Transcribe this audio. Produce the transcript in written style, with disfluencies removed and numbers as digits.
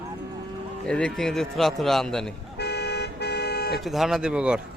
এদিক থেকে কিন্তু থোড়া থোড়া আমদানি। একটু ধারণা দেবো গড়।